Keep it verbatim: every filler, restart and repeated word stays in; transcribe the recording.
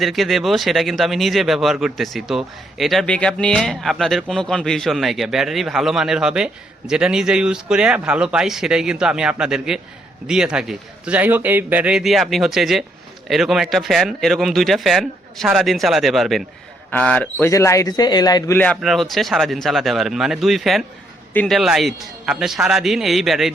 আপনাদেরকে দেবো সেটা কিন্তু আমি নিজে ব্যবহার করতেছি। তো এটার ব্যাকআপ নিয়ে আপনাদের কোনো কনফিউশন নাই, কে ব্যাটারি ভালো মানের হবে, যেটা নিজে ইউজ করে ভালো পাই সেটাই কিন্তু আমি আপনাদেরকে দিয়ে থাকি। তো যাই হোক, এই ব্যাটারি দিয়ে আপনি হচ্ছে যে এরকম একটা ফ্যান, এরকম দুইটা ফ্যান সারাদিন চালাতে পারবেন। আর ওই যে লাইট আছে, এই লাইটগুলি আপনারা হচ্ছে সারাদিন চালাতে পারবেন, মানে দুই ফ্যান তিনটা লাইট আপনি সারাদিন এই ব্যাটারি।